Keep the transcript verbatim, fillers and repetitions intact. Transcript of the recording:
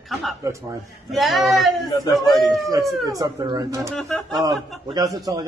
Come up. That's mine. Yes. You got that ready. That's, it's up there right now. Um, well, guys, that's all I got.